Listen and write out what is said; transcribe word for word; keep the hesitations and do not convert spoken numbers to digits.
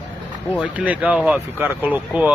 Pô, olha que legal, Rof. O cara colocou.